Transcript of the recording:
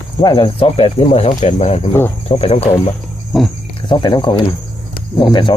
ว่ากัน 28 นี่มา 28 มา 28 29 มา 28 29 นี่ 28